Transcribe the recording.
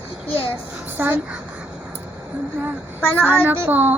Yes. Sana po.